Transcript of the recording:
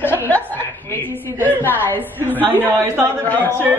Wait till you see this size. I know, I saw the picture.